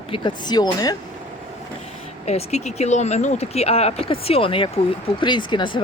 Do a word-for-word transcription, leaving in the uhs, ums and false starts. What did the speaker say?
Applicazione. Е, Скільки кілометрів, ну такі applicazione, як по- по-українськи називається.